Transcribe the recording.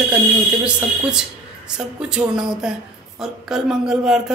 करनी होती है, फिर सब कुछ छोड़ना होता है। और कल मंगलवार था।